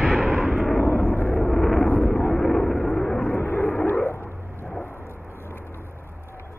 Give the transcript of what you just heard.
(no speech)